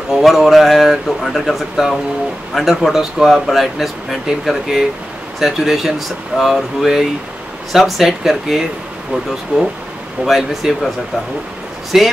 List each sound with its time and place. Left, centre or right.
0.2 s a man's voice: centre
10.2 s a man's voice: centre
11.9 s speech: centre